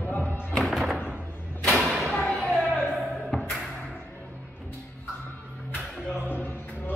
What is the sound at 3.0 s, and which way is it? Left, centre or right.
Music, centre.